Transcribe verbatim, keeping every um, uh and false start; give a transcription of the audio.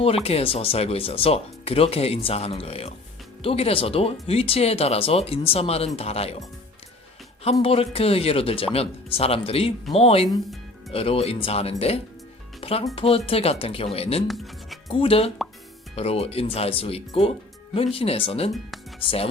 함부르크에서 살고 있어서 그렇게 인사하는 거예요. 독일에서도 위치에 따라서 인사말은 달라요. 함부르크 예로 들자면 사람들이 Moin으로 인사하는데 프랑크푸르트 같은 경우에는 Gude로 인사할 수 있고 뮌헨에서는.